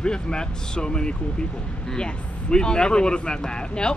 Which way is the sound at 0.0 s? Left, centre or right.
Centre.